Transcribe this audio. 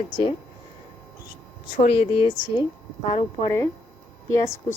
যে ছড়িয়ে দিয়েছি, তার উপরে পেঁয়াজ কুচি।